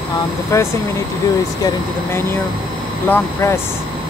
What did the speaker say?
The first thing we need to do is get into the menu, long press.